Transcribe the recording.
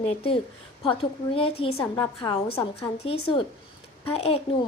ในตึก เพราะทุกวินาทีสำหรับเขาสำคัญที่สุด พระเอกหนุ่ม